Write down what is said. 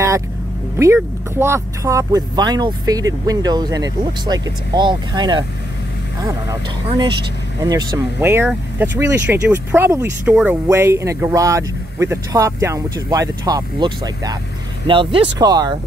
Weird cloth top with vinyl faded windows, and it looks like it's all kind of, I don't know, tarnished, and there's some wear. That's really strange. It was probably stored away in a garage with the top down, which is why the top looks like that. Now this car